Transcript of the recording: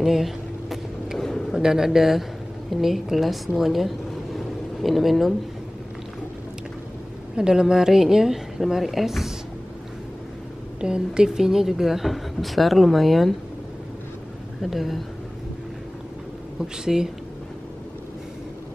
Ini ya. Dan ada ini gelas semuanya, minum-minum. Ada lemarinya, lemari es. Dan TV-nya juga besar lumayan. Ada opsi.